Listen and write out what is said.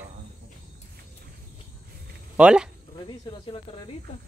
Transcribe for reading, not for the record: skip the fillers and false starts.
Hola. Revíselo así la carrerita.